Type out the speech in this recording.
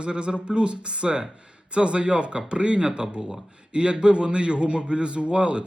Резерв Плюс, все. Ця заявка прийнята була. І якби вони його мобілізували,